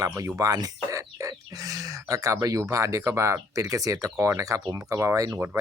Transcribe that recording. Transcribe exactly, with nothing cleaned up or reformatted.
ลับมาอยู่บ้าน กลับมาอยู่บ้านเดี๋ยวก็มาเป็นเกษตรกรนะครับ ผมก็มาไว้หนวดไว้